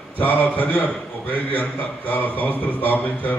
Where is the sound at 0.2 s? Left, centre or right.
Left.